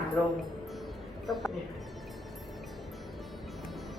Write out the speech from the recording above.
ลง ก็เนี่ย